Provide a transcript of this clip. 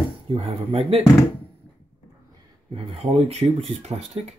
You have a magnet, you have a hollow tube, which is plastic.